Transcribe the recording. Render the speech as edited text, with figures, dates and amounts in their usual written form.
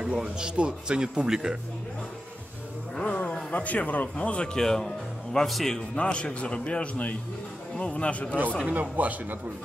Главное, что ценит публика? Вообще в рок-музыке, во всей, в нашей, в зарубежной, ну, в нашей. Не, вот именно в вашей, на твой.